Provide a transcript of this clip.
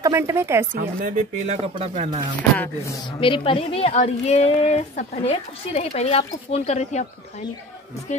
Comment में कैसी है। हमने भी पीला कपड़ा पहना है, हाँ, मेरी परी भी और ये सब पहने, खुशी नहीं पहनी। आपको फोन कर रही थी, आप उठाए नहीं। इसके।